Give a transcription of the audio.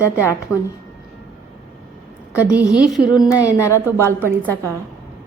त्या त्या आठवणी. कधीही फिरून न येणारा तो बालपणीचा काळ.